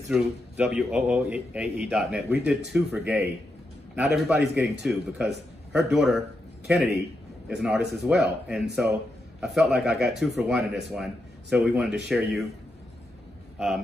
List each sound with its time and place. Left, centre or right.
0.1 s a man's voice: centre